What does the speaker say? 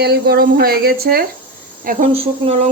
তেল গরম হয়ে গেছে, এখন শুকনো।